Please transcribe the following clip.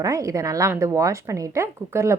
இதை நல்லா வந்து வாஷ் பண்ணிவிட்டு குக்கரில்.